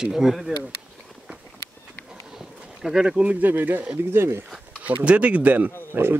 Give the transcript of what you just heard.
কাকা এটা কোন দিক যাবে? এটা এদিক যাবে? যেদিক দেন।